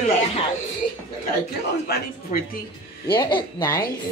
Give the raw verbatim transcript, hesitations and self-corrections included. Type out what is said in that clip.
Like, like your house body pretty. Yeah, it's nice.